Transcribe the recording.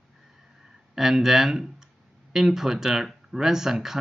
And then input the ransom